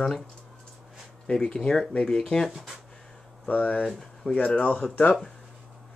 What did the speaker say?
Running. Maybe you can hear it, maybe you can't, but we got it all hooked up.